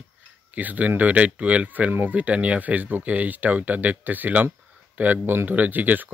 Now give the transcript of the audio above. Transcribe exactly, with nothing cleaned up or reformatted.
কিছুদিন ধরে twelve fail মুভিটা নিয়ে ফেসবুকে এইটা ওইটা দেখতেছিলাম। তো এক বন্ধুরে জিজ্ঞেস।